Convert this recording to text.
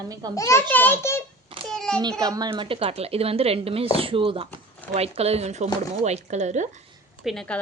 எல்லாமே காமிச்சாச்சா? நீ கம்மல் மட்டும் காட்டல. இது வந்து ரெண்டுமே ஷூ தான். White colour uniform போடும்போது ஒயிட் கலரு, பின்ன கலர்.